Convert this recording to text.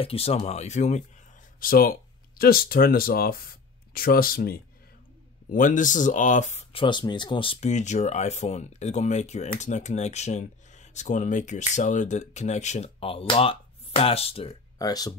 You somehow, you feel me? So just turn this off. Trust me, when this is off, trust me, it's going to speed your iPhone. It's going to make your internet connection, it's going to make your cellular connection a lot faster. All right, so.